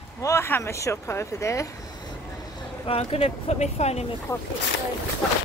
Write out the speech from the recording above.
Warhammer shop over there. Right, I'm going to put my phone in my pocket. So.